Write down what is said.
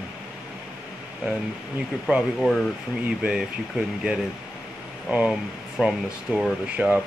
And you could probably order it from eBay if you couldn't get it from the store or the shop.